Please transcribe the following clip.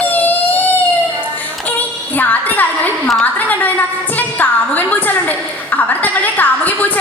ഇനി രാത്രികാലങ്ങളിൽ മാത്രം കണ്ടുവരുന്ന ചില കാമുകൻ പൂച്ചകളുണ്ട്. അവർ തങ്ങളുടെ കാമുകി പൂച്ച.